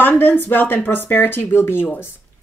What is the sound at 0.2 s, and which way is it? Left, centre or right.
Speech, left.